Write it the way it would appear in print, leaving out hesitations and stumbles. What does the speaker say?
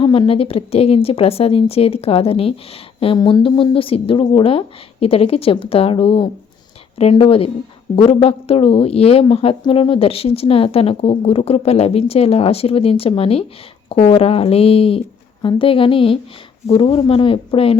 అన్నది ప్రత్యేకించి ప్రసాదించేది కాదని ముందు ముందు సిద్ధుడు కూడా ఇతడికి చెబుతాడు. రెండవది, గురుభక్తుడు ఏ మహాత్ములను దర్శించినా తనకు గురుకృప లభించేలా ఆశీర్వదించమని కోరాలి. అంతేగాని గురువులు మనం ఎప్పుడైనా.